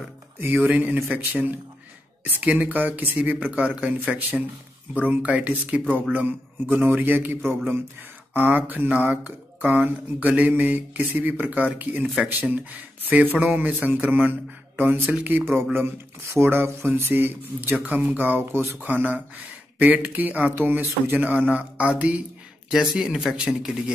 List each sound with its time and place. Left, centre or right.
0.4 s speech: right
13.1 s speech: centre